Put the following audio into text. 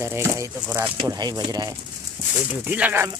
करेगा ये तो रात को 2:30 बज रहा है, तो ड्यूटी लगा।